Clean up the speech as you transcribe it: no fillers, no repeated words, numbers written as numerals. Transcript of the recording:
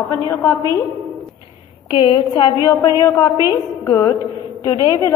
Open your copy. Kids, have you opened your copies? Good. Today we